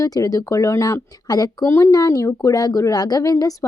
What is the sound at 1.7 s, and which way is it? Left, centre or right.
A woman's voice, left.